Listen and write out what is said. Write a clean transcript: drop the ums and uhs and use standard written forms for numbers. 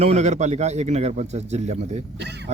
9 नगरपालिका, एक नगरपंचायत जिल्ह्यामध्ये.